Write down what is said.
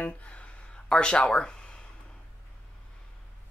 Our shower.